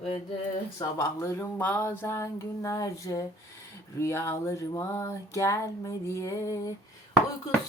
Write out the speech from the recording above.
Ve de sabahlarım bazen günlerce rüyalarıma gelme diye uykusuz.